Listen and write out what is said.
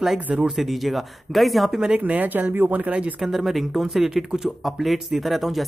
Like जरूर से दीजिएगा। गाइस यहाँ पे मैंने एक नया चैनल भी ओपन करा है जिसके अंदर मैं रिंगटोन से रिलेटेड कुछ अपडेट्स देता रहता हूँ।